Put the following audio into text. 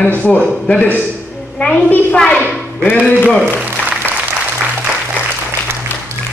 Minus 4, that is 95. Very good.